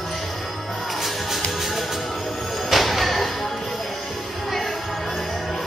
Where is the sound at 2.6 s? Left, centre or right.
Centre.